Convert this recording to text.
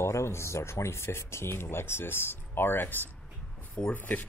Auto, and this is our 2015 Lexus RX 450.